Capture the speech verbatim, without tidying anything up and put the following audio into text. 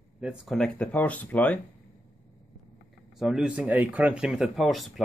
Let's connect the power supply. So I'm using a current limited power supply.